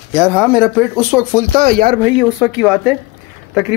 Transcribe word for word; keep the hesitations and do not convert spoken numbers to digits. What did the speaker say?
यार हाँ, मेरा पेट उस वक्त फुल था यार भाई, ये उस वक्त की बात है तकरीबन।